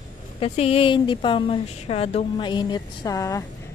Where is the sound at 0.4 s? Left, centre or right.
Left.